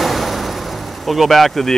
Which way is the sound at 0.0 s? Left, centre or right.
Centre.